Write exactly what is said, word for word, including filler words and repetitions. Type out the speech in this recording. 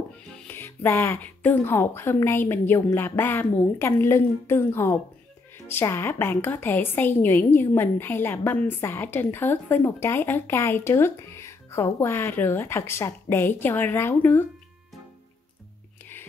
Và tương hột hôm nay mình dùng là ba muỗng canh lưng tương hột. Sả bạn có thể xay nhuyễn như mình hay là băm sả trên thớt với một trái ớt cay trước. Khổ qua rửa thật sạch để cho ráo nước.